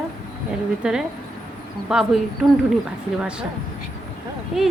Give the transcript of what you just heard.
এর ভিতরে বাবুই টুনটুনি পাখির বাসা। এই।